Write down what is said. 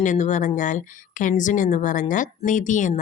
എന്ന് പറഞ്ഞാൽ കൻസുൻ എന്ന് പറഞ്ഞാൽ നിധി.